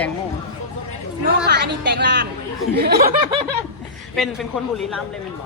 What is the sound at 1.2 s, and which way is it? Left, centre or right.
Speech, right.